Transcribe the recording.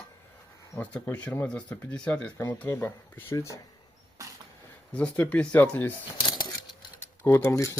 Ось такой чермет за 150, если кому треба, пишите. За 150 есть. Кого там лишний.